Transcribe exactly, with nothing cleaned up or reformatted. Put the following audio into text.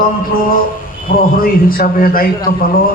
তন্ত্র প্রহরী হিসাবে দায়িত্ব পালন।